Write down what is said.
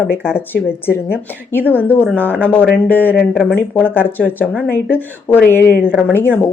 அப்படியே கரைச்சி வச்சுருங்க. இது வந்து நம்ம ஒரு 2, 2:30 மணி போல் கரைச்சி வச்சோம்னா நைட்டு ஒரு 7, 7:30 மணிக்கு நம்ம.